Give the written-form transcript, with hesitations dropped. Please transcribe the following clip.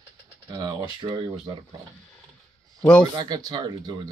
Australia was not a problem. Well, but I got tired of doing